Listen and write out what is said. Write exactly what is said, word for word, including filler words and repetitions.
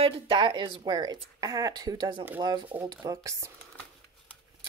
That is where it's at. Who doesn't love old books?